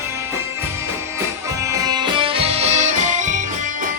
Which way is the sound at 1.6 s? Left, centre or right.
Centre.